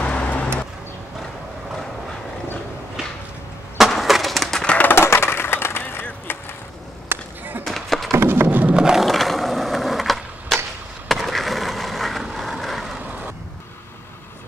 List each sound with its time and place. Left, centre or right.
0.0 s vehicle: centre
3.7 s skateboard: centre
4.9 s skateboard: left
6.3 s vehicle: left
7.1 s a sound: right
7.6 s a sound: centre
8.2 s music: right
8.7 s a sound: centre
9.0 s skateboard: centre